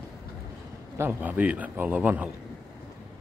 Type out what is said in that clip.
Täällä on vähän viileämpää, ollaan vanhalla.